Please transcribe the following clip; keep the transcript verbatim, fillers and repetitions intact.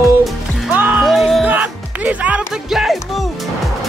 Oh, he's gone! He's out of the game, move!